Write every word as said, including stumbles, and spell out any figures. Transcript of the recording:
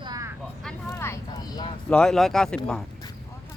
อันเท่าไหร่เก้าอี้อะ ร้อยร้อยเก้าสิบบาท